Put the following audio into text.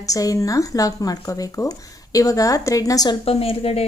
ಚೈನ್ನ lock ಮಾಡ್ಕೋಬೇಕು. ಇವಾಗ ಥ್ರೆಡ್ನ ಸ್ವಲ್ಪ ಮೇಲ್ಗಡೆ.